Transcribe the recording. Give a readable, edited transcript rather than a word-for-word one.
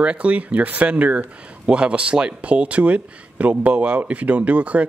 Correctly, your fender will have a slight pull to it. It'll bow out if you don't do it correctly.